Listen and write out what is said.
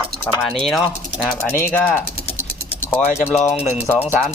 ประมาณนี้เนาะนะครับ อันนี้ก็ คอยจำลอง 1 2 3